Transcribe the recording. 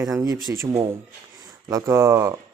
ทั้ง 24 ชั่วโมง แล้วก็